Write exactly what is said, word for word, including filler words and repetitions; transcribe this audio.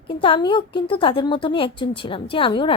কিন্তু আমিও কিন্তু তাদের মতনই একজন ছিলাম যে আমিও।